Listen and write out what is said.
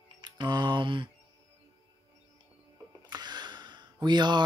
We are.